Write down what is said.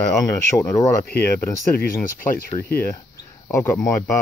I'm going to shorten it right up here, but instead of using this plate through here, I've got my bar.